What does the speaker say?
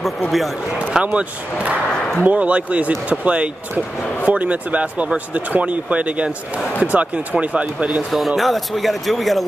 We'll be all right. How much more likely is it to play 40 minutes of basketball versus the 20 you played against Kentucky and the 25 you played against Villanova? No, that's what we got to do. We got to